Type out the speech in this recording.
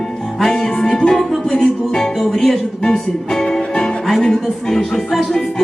А если плохо поведут, то врежет гусель. Анюта, слыша Сашин.